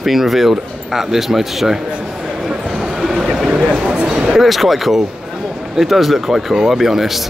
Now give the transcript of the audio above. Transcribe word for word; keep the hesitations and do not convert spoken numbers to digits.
Been revealed at this motor show. It looks quite cool. It does look quite cool, I'll be honest.